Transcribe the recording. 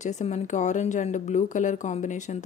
వచ్చేసి మనకి orange and blue colour combination.